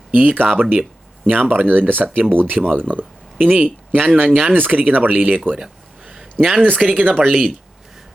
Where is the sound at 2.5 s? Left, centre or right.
Right.